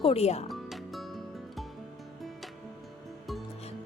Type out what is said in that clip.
Korea.